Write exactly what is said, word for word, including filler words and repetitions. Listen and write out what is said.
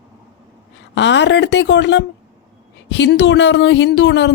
ആരുടെ അടുത്തേക്ക് ഓടണം? ഹിന്ദു ഉണർന്നു, ഹിന്ദു ഉണർന്നു.